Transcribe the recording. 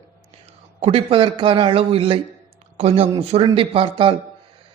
குடிப்பதற்கான அளவு இல்லை. கொஞ்சம் சுரண்டி பார்த்தால்.